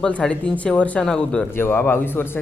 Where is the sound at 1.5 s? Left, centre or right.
Left.